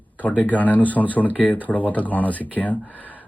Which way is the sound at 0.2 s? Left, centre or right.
Left.